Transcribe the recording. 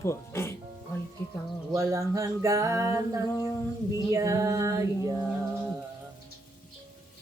Mahal kita. Walang hanggan ang iyong biyaya.